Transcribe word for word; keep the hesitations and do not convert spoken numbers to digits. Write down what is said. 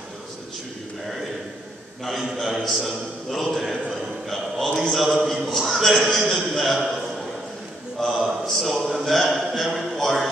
Said, should you marry? And now you've got your son, little Dan, but you've got all these other people that you didn't have before. Uh, so, and that, that requires.